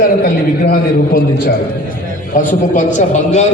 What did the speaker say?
తల్లి విగ్రహాన్ని రూపొందించారు. పసుపు పచ్చ బంగారు.